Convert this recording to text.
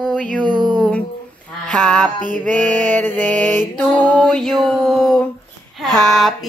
You. Happy birthday to you. Happy.